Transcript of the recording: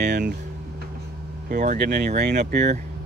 And we weren't getting any rain up here.